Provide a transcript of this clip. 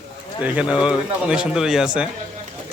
তো এখানে অনেক সুন্দর ইয়ে আছে।